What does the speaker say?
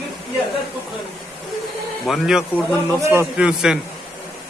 Manyak, oradan nasıl atlıyorsun sen?